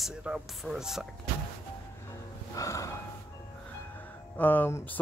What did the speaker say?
Sit up for a second. So.